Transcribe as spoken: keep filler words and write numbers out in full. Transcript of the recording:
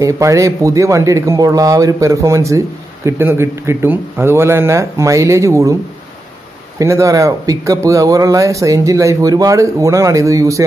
പഴയ പുതിയ വണ്ടി എടുക്കുമ്പോഴുള്ള ആ ഒരു പെർഫോമൻസ് കിട്ടുന്ന കിട്ടും. അതുപോലെ തന്നെ മൈലേജ് കൂടും. പിന്നെ എന്താ പറയുക, പിക്കപ്പ്, അതുപോലുള്ള എൻജിൻ ലൈഫ്, ഒരുപാട് ഗുണങ്ങളാണ് ഇത് യൂസ് ചെയ്യാൻ.